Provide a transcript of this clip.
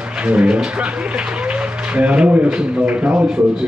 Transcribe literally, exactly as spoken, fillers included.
There we go. And I know we have some uh, college folks here.